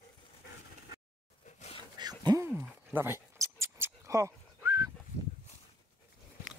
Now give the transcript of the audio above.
Dawaj. Ho.